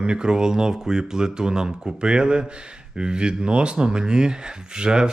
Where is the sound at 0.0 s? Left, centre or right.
Right.